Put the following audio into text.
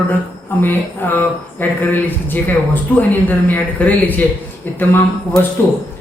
Product અમે add કરેલી છે, જે કાંઈ વસ્તુ એની અંદર અમે એડ કરેલી છે, એ તમામ વસ્તુ.